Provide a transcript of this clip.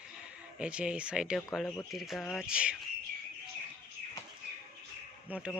এই যে এই সাইডে কলাবতীর গাছ মোটামুটি।